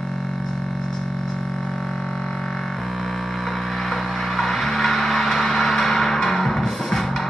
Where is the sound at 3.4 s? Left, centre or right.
Centre.